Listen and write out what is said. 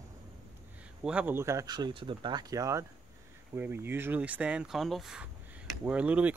We'll have a look actually to the backyard where we usually stand, kind of. We're a little bit